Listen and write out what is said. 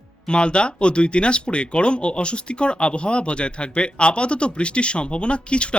মালদা ও দুই দিনাজপুরে গরম ও অস্বস্তিকর আবহাওয়া বজায় থাকবে। আপাতত বৃষ্টির সম্ভাবনা কিছুটা।